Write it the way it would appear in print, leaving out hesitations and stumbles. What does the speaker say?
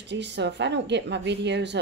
So if I don't get my videos